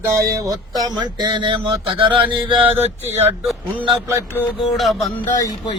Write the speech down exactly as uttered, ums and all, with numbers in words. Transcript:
దాయే వస్తామంటేనేమో తగరాని వ్యాధొచ్చి అడ్డు ఉన్న ప్లట్లు కూడా బంద్ అయిపోయి.